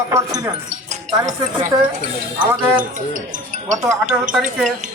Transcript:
তৎপর ছিলেন। তারই প্রেক্ষিতে আমাদের গত 18 তারিখে।